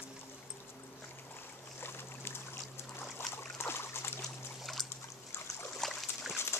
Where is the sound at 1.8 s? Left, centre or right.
Left.